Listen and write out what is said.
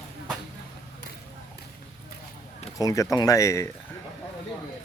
คงจะต้องได้